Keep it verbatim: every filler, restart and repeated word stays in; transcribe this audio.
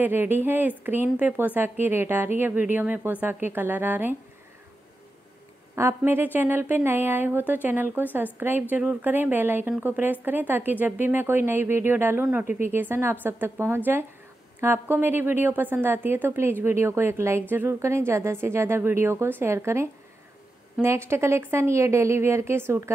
Ready है। Screen पे पोशाक की रेट आ रही है, वीडियो में पोशाक के कलर आ रहे हैं। आप मेरे चैनल पे नए आए हो तो चैनल को सब्सक्राइब जरूर करें, बेल आइकन को प्रेस करें ताकि जब भी मैं कोई नई वीडियो डालूँ नोटिफिकेशन आप सब तक पहुंच जाए। आपको मेरी वीडियो पसंद आती है तो प्लीज़ वीडियो को एक लाइक ज़रूर करें, ज़्यादा से ज़्यादा वीडियो को शेयर करें। नेक्स्ट कलेक्शन ये डेली वेयर के सूट का।